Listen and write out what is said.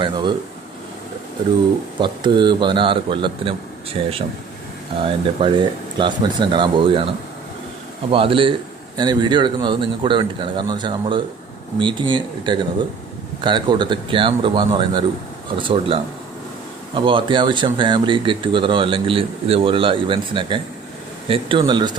പറയുന്നത് ഒരു 10-16 കൊല്ലത്തിന് ശേഷം എന്റെ പഴയ ക്ലാസ്മേറ്റ്സിനെ കാണാൻ പോവുകയാണ്. അപ്പോൾ അതിൽ ഞാൻ ഈ വീഡിയോ എടുക്കുന്നത് നിങ്ങൾക്കൂടെ വേണ്ടിയിട്ടാണ്. കാരണം വെച്ചാൽ നമ്മൾ മീറ്റിംഗ് ഇട്ടേക്കുന്നത് കഴക്കൂട്ടത്ത് ക്യാമ്പ് റിവ എന്ന് പറയുന്നൊരു റിസോർട്ടിലാണ്. അപ്പോൾ അത്യാവശ്യം ഫാമിലി ഗെറ്റ് ടുഗദറോ അല്ലെങ്കിൽ ഇതുപോലുള്ള ഇവൻറ്റ്സിനൊക്കെ ഏറ്റവും നല്ലൊരു.